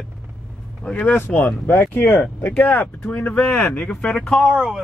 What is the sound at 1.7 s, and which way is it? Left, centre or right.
Speech, left.